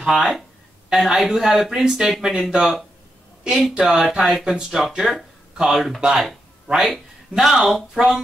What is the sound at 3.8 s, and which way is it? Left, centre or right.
Speech, centre.